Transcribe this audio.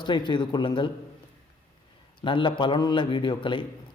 Subscribe செய்து கொள்ளுங்கள். நல்ல பலனுள்ள வீடியோக்களை.